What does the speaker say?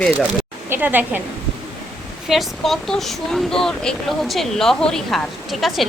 পেয়ে যাবেন। এটা দেখেন ফেয়ার্স, কত সুন্দর। এগুলো হচ্ছে লহরি হার, ঠিক আছে?